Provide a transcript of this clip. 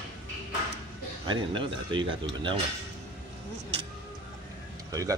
I didn't know that. So you got the vanilla. So you got